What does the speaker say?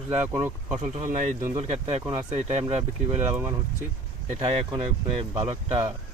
কোনো ফসল টসল নাই, এই ধুন্দুল ক্ষেতটা এখন আছে, এটাই আমরা বিক্রি করে লাভবান হচ্ছি। এটাই এখন ভালো একটা।